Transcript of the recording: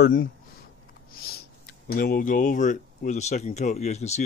And then we'll go over it with a second coat. You guys can see